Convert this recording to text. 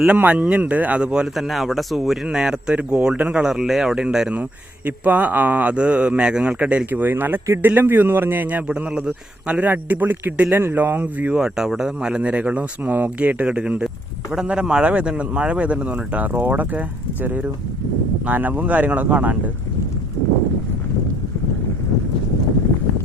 നല്ല മഞ്ഞുണ്ട്. അതുപോലെ തന്നെ അവിടെ സൂര്യൻ നേരത്തെ ഒരു ഗോൾഡൻ കളറിൽ അവിടെ ഉണ്ടായിരുന്നു. ഇപ്പം അത് മേഘങ്ങൾക്കിടയിലേക്ക് പോയി. നല്ല കിടിലൻ വ്യൂ എന്ന് പറഞ്ഞു കഴിഞ്ഞാൽ ഇവിടെ നിന്നുള്ളത് നല്ലൊരു അടിപൊളി കിടിലൻ ലോങ് വ്യൂ ആട്ടോ. അവിടെ മലനിരകളും സ്മോക്കി ആയിട്ട് കിടക്കുന്നുണ്ട്. ഇവിടെ എന്തായാലും മഴ പെയ്തിട്ടുണ്ടെന്ന് തോന്നിട്ടാ. റോഡൊക്കെ ചെറിയൊരു നനവും കാര്യങ്ങളൊക്കെ കാണാനുണ്ട്.